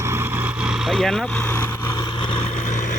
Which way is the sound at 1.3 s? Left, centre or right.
Left.